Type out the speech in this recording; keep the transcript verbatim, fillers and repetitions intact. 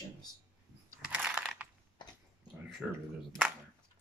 I'm sure it doesn't matter.